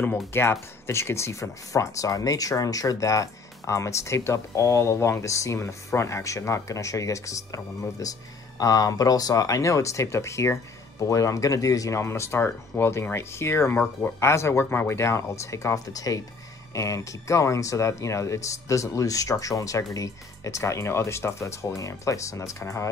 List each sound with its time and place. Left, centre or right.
0.3 s speech: left
8.5 s speech: left